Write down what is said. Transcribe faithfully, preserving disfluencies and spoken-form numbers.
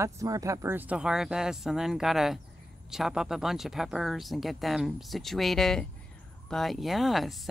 Lots more peppers to harvest, and then gotta chop up a bunch of peppers and get them situated. But yeah,